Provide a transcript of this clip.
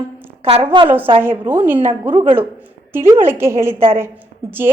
ಕಾರ್ವಾಲೋ ಸಾಹೇಬರು ನಿನ್ನ ಗುರುಗಳು, ತಿಳಿವಳಿಕೆ ಹೇಳಿದ್ದಾರೆ. ಜೆ.